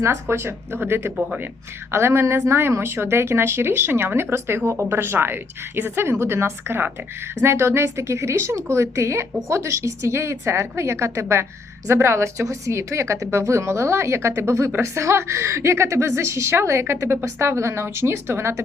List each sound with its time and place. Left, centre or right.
0.0 s a woman's voice: right